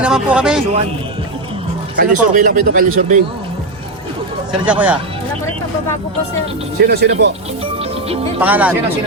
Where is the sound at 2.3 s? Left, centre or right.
Right.